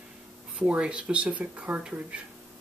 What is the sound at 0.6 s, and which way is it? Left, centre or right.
Speech, centre.